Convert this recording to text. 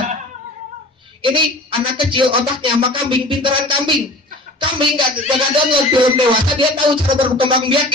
Ini anak kecil otaknya sama kambing, pinteran kambing. Kambing nggak download film dewasa, dia tahu cara berkembang biak.